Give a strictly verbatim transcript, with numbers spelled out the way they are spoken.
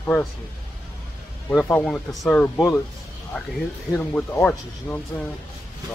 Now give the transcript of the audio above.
Suppressor. But if I want to conserve bullets, I can hit, hit them with the archers, you know what I'm saying? So.